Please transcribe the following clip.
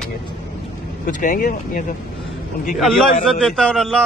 कुछ कहेंगे मियां साहब? उनकी अल्लाह इज्जत देता है और अल्लाह।